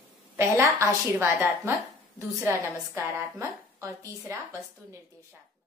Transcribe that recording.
पहला आशीर्वादात्मक, दूसरा नमस्कारात्मक और तीसरा वस्तु निर्देशात्मक।